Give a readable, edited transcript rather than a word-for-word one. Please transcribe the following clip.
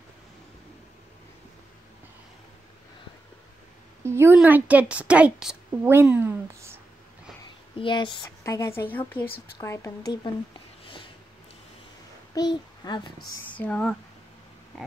United States wins. Yes, bye guys, I hope you subscribe and even we have so.